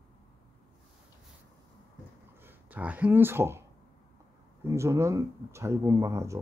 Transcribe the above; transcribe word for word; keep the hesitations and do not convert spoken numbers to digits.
자, 행서. 행서는 자유분방하죠.